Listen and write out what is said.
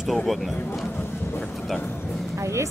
Что угодно. Как-то так. А есть